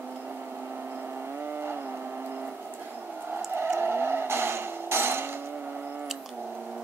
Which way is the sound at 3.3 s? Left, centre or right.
Right.